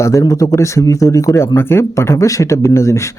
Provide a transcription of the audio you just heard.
তাদের মতো করে সিভি তৈরি করে আপনাকে পাঠাবে, সেটা ভিন্ন জিনিস।